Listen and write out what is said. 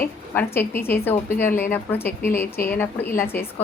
మనకు చట్నీ చేసే ఓపిక లేనప్పుడు, చట్నీ చేయనప్పుడు ఇలా చేసుకో.